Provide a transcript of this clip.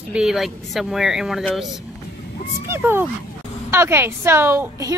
To be like somewhere in one of those. It's people. Okay, so he